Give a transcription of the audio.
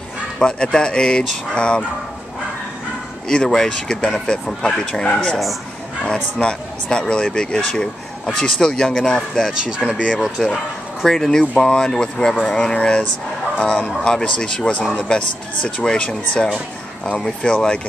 But at that age, either way, she could benefit from puppy training. Yes. So it's not really a big issue. She's still young enough that she's going to be able to create a new bond with whoever her owner is. Obviously, she wasn't in the best situation, so we feel like